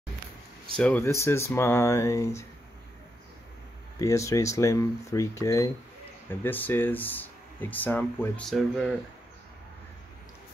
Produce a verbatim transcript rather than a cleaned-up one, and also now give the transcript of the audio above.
So this is my P S three Slim three K, and this is XAMPP web server.